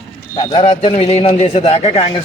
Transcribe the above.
ప్రజారాజ్యాన్ని విలీనం చేసేదాకా కాంగ్రెస్.